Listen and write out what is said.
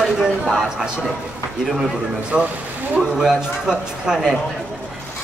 된 나 자신에게 이름을 부르면서 누구누구야 축하해.